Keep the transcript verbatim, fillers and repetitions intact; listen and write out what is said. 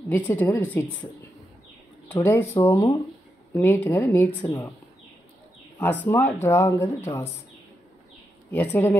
விசிட்டுங்கிறது visits. Today Somu மீட்டுங்கிறது மீட்ஸுன்னு வரும். Asma ட்ராங்கிறது Dras. Yesterday.